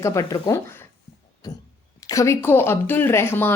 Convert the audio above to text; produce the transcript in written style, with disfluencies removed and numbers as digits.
பட்டிருக்கும். கவிக்கோ அப்துல் ரஹ்மான்.